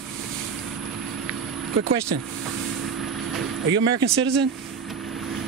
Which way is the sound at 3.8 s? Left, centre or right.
Right.